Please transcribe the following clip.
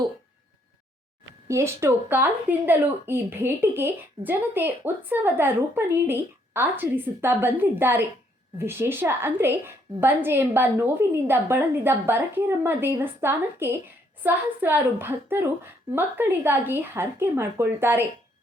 ಎಷ್ಟೋ ಕಾಲದಿಂದಲೂ ಈ ಭೇಟಿಗೆ ಜನತೆ ಉತ್ಸವದ ರೂಪ ನೀಡಿ ಆಚರಿಸುತ್ತಾ ಬಂದಿದ್ದಾರೆ. ವಿಶೇಷ ಅಂದ್ರೆ ಬಂಜೆ ಎಂಬ ನೋವಿನಿಂದ ಬಳಲಿದ ಬರಗೇರಮ್ಮ ದೇವಸ್ಥಾನಕ್ಕೆ ಸಹಸ್ರಾರು ಭಕ್ತರು ಮಕ್ಕಳಿಗಾಗಿ ಹರಕೆ ಮಾಡಿಕೊಳ್ತಾರೆ.